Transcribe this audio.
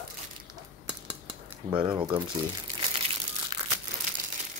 Bahannya logam sih.